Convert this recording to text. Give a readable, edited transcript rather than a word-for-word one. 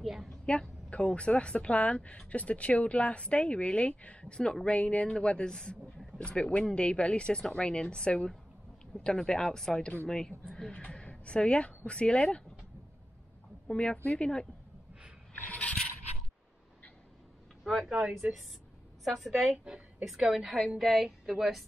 Yeah. Yeah, cool. So that's the plan. Just a chilled last day, really. It's not raining. The weather's a bit windy, but at least it's not raining. So we've done a bit outside, haven't we? Yeah. So yeah, we'll see you later when we have movie night. Right guys, it's Saturday. It's going home day, the worst